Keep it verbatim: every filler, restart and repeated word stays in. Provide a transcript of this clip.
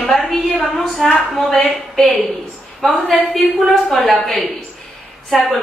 En barbilla vamos a mover pelvis. Vamos a hacer círculos con la pelvis. Saco el